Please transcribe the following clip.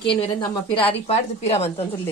ಏನು ನಮ್ಮ ಪಿರ ಅರಿ ಪಾಡ್ದು ಪಿರ ಅಂತಂದ್ರೆ.